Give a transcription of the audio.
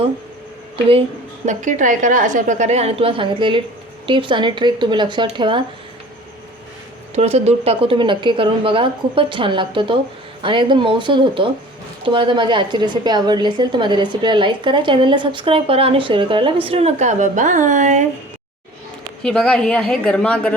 तुम्ही नक्की ट्राय करा अशा प्रकारे आणि तुम्हाला सांगितलेली टिप्स आणि ट्रिक तुम्ही लक्षात ठेवा. थोडंसं दूध टाकून तुम्ही नक्की करून बघा, खूपच छान लागतो तो आणि एकदम मऊसूद होतो. तुम्हाला जर माझी आजची रेसिपी आवडली असेल तर माझ्या रेसिपीला लाईक करा, चॅनलला सबस्क्राईब करा आणि शेअर करायला विसरू नका. बाय. ही बघा, ही आहे गरमागरम.